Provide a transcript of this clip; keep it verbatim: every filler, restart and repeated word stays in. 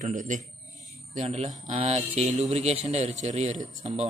ദേ ഇത് കണ്ടല്ലോ, ആ ചെയിൻ ലൂബ്രിക്കേഷന്റെ ഒരു ചെറിയൊരു സംഭവം.